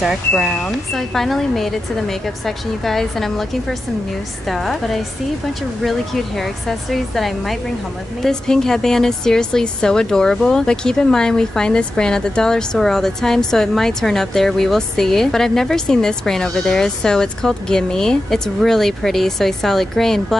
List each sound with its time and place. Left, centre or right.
0.4 s speech: centre